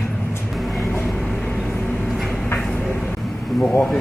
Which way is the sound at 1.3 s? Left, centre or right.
Centre.